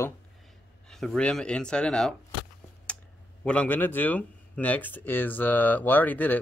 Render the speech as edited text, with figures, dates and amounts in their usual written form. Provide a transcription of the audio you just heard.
The rim inside and out. What I'm going to do next is, well, I already did it.